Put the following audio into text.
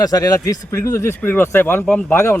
Sir ఇలా తీసి పిడుగులు తీసి పిడుగులు వస్తాయి. వానపాము బాగా.